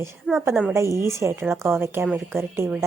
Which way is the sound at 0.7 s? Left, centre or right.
Right.